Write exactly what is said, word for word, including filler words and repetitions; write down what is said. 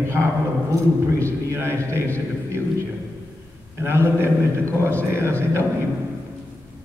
Popular voodoo priest in the United States in the future. And I looked at Mister Corsell and I said, don't be.